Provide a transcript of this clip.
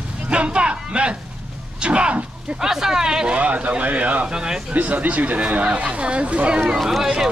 200，免100。啊，三个。无啊，两个尔。你收一个尔。